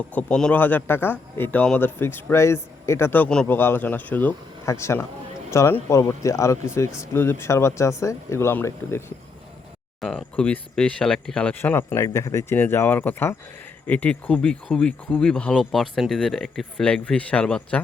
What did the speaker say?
1,15,000 টাকা। এটাও আমাদের ফিক্সড প্রাইস, এটাতেও কোনো প্রকার আলোচনার সুযোগ থাকছে না। চলেন পরবর্তী আরও কিছু এক্সক্লুসিভ সার বাচ্চা আছে, এগুলো আমরা একটু দেখি। খুবই স্পেশাল একটি কালেকশন, আপনারা এক দেখাতে চিনে যাওয়ার কথা। এটি খুবই খুবই খুবই ভালো পার্সেন্টেজের একটি ফ্লেকভি সার বাচ্চা।